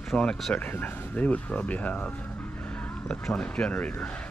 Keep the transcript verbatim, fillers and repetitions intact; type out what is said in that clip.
Electronic section. They would probably have electronic generator.